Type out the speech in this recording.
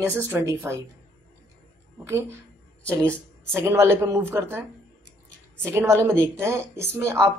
is 25। Okay, चलिए second वाले पे मूव करते हैं। सेकंड वाले में देखते हैं, इसमें आप।